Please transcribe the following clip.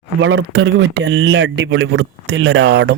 വളർത്തർക്ക് പറ്റിയ നല്ല അടിപൊളി വൃത്തിയുള്ള ഒരാടും.